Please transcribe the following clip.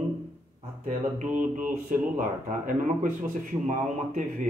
A tela do celular, tá? É a mesma coisa se você filmar uma TV.